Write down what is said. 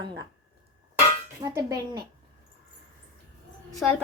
ಮತ್ತು ಬೆಣ್ಣೆ ಸ್ವಲ್ಪ.